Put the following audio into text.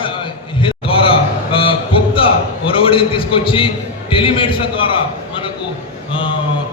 Health ద్వారా కొత్త ఒరవడిని తీసుకొచ్చి టెలిమెడిసిన్ ద్వారా మనకు.